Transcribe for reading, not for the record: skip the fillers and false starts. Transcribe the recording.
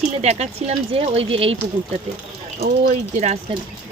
দেখাচ্ছিলাম যে ওই যে এই পুকুরটাতে, ওই যে রাস্তা।